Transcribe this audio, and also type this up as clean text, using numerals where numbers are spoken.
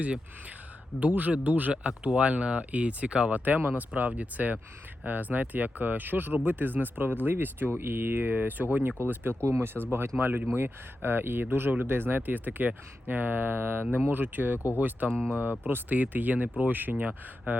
Дуже-дуже актуальна і цікава тема насправді це, знаєте, як що ж робити з несправедливістю. І сьогодні, коли спілкуємося з багатьма людьми, і дуже у людей, знаєте, є таке, не можуть когось там простити, є непрощення.